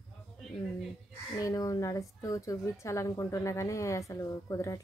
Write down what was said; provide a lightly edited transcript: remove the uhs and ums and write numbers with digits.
నేను నడుస్తూ చూపించాలనుకుంటున్నా కానీ అసలు కుదరట్లేదు.